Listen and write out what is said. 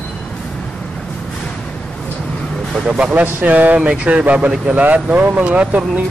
Pagkabaklas nyo, make sure babalik nyo lahat, no, mga tornilyo.